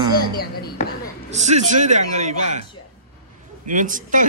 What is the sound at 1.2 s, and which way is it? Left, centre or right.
Speech, centre.